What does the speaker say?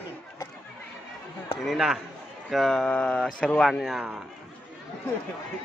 Ini nah keseruannya.